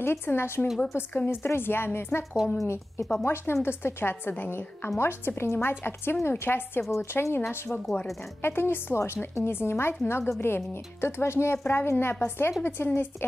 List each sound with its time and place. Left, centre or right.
0.0 s a woman's voice: left
6.9 s a woman's voice: left
7.3 s a woman's voice: left